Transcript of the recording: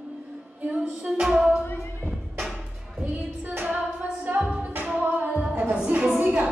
You should know. I need to love myself before I love. Eto, siga, siga.